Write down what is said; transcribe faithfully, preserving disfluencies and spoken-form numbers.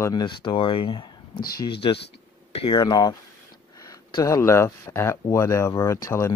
This story. She's just peering off to her left at whatever, telling.